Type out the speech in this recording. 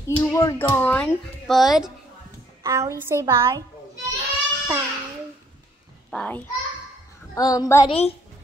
You were gone, Bud. Allie, say bye. Bye. Bye. Buddy.